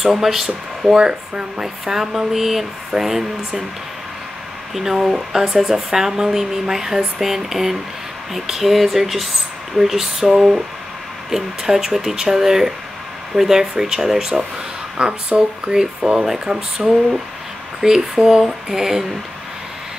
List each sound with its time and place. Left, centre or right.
0.0 s speech: centre
4.7 s speech: centre
15.0 s speech: right
15.7 s speech: centre